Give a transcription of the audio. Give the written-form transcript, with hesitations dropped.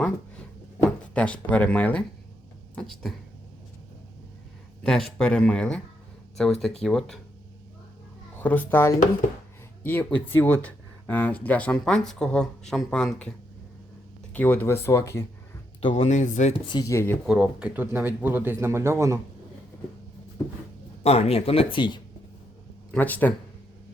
От, теж перемили. Бачите? Теж перемили. Це ось такі от хрустальні. І оці от для шампанського шампанки. Такі от високі. То вони з цієї коробки. Тут навіть було десь намальовано. А, ні, то на цій. Бачите?